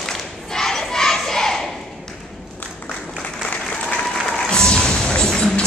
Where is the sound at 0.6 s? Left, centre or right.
Centre.